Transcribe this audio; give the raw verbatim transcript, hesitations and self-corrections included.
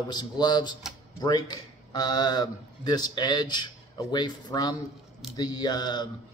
With some gloves, break um, this edge away from the um,